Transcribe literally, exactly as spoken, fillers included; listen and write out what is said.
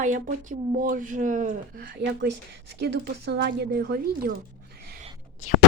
Я потім, може, якось скину посилання на його відео.